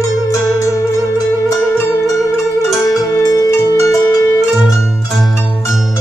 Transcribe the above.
(no speech)